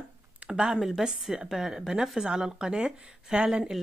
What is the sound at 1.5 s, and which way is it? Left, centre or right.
Speech, centre.